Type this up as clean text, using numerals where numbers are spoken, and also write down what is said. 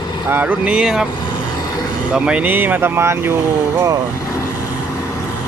รุ่นนี้นะครับ สมัยนี้มาทำงานอยู่ก็